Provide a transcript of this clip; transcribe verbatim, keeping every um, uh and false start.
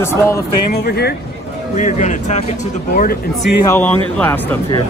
This wall of fame over here, we are gonna tack it to the board and see how long it lasts up here.